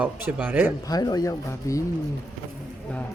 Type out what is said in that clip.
ဖြစ်ပါတယ်။ ကျန်ဖိုင်တော့ရောက်ပါပြီ။ ဒါ။